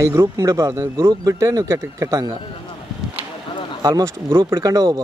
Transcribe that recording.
ಈ ಗ್ರೂಪ್ ಬಿಡಬಾರ್ದು, ಗ್ರೂಪ್ ಬಿಟ್ಟರೆ ನೀವು ಕೆಟ್ಟಂಗೆ. ಆಲ್ಮೋಸ್ಟ್ ಗ್ರೂಪ್ ಹಿಡ್ಕೊಂಡೆ ಹೋಗ್ಬಾರ್ದು.